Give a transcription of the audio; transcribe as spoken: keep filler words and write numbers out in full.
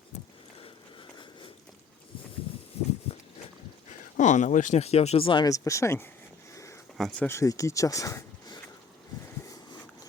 О, на вишнях є вже завість вишень. А це ж який час?